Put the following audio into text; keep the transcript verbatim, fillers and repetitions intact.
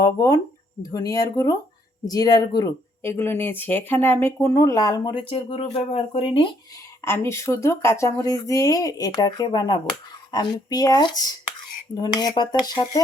লবণ, ধনিয়ার গুঁড়ো, জিরার গুঁড়ো এগুলো নিয়েছি। এখানে আমি কোনো লাল মরিচের গুঁড়ো ব্যবহার করিনি, আমি শুধু কাঁচামরিচ দিয়ে এটাকে বানাবো। আমি পেঁয়াজ, ধনিয়া পাতার সাথে।